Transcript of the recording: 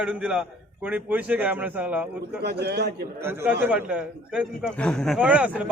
हाडून दिला, कोणी पयशे घ्या म्हणून सांगला, उदकाचे बाटले ते तुमकां कळ्ळें आसतलें.